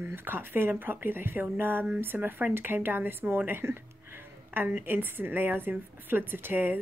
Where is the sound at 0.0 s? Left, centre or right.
Right.